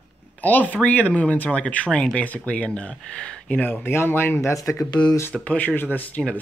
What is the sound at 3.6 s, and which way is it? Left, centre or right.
Speech, left.